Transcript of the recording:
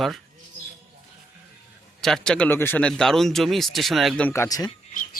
চার চাকা লোকেশনে দারুণ জমি, স্টেশনের একদম কাছে।